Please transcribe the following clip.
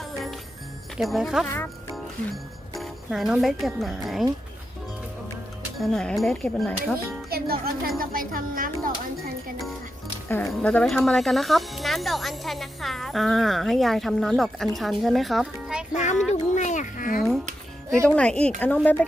เก็บเลยครับ ไหนน้องเบสเก็บไหน ไหนเบสเก็บอันไหนครับ เก็บดอกอัญชันจะไปทำน้ำดอกอัญชันกันนะคะ เราจะไปทำอะไรกันนะครับ น้ำดอกอัญชันนะคะ ให้ยายทำน้ำดอกอัญชันใช่ไหมครับ ใช่ค่ะ น้ำมันอยู่ข้างในอะค่ะ มีตรงไหนอีกอ่ะน้องเบสไป